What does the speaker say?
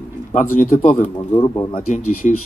Bardzo nietypowy mundur, bo na dzień dzisiejszy.